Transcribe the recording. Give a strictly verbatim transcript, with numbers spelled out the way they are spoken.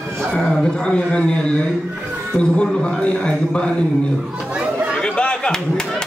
ብጣዕሚ የቐንየለይ። እዚ ኩሉ ከዓኒ ኣይግባኣንን ነይሩ። ይግባኣካ።